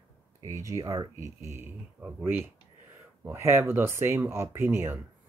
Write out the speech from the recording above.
A-G-R-E-E, agree. 뭐 have the same opinion.